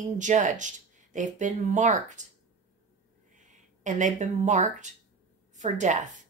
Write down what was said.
Judged. They've been marked. And they've been marked for death.